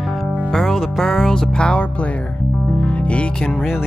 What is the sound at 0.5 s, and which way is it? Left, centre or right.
Music, centre.